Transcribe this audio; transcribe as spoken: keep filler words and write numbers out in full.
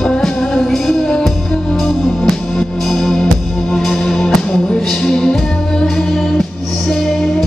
While you are gone, I wish we never had to say.